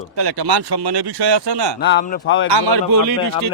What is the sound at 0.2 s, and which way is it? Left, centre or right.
Speech, right.